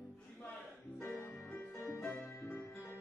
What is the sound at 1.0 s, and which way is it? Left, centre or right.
Music, left.